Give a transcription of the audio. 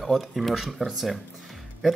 От Immersion RC.